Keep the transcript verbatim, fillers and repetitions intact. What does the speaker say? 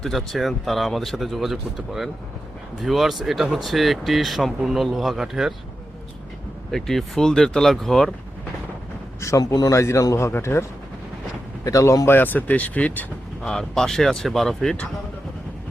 করতে চাচ্ছেন তারা আমাদের সাথে যোগাযোগ করতে পারেন। ভিউয়ার্স, এটা হচ্ছে একটি সম্পূর্ণ লোহা কাঠের একটি ফুল দেড়তলা ঘর, সম্পূর্ণ নাইজেরিয়ান লোহা কাঠের। এটা লম্বায় আছে তেইশ ফিট আর পাশে আছে বারো ফিট।